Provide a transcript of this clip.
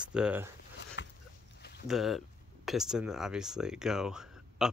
The piston obviously go up.